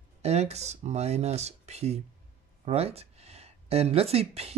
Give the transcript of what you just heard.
X minus P, right? And let's say P